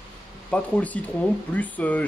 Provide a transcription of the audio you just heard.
Pas trop le citron, plus